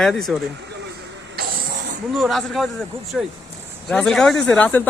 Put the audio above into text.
দিছে ওরে। বন্ধু, রাসেল খাওয়াইতেছে খুব সেই। রাসেল খাওয়াইতেছে, রাসেল।